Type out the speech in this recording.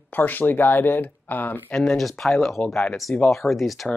Partially guided, and then just pilot hole guided. So you've all heard these terms.